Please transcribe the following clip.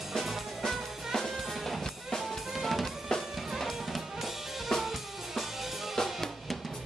(no speech)